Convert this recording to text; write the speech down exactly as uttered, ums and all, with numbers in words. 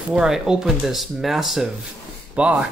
Before I open this massive box,